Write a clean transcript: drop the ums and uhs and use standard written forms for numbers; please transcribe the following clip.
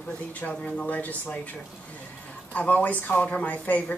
With each other in the legislature. I've always called her my favorite.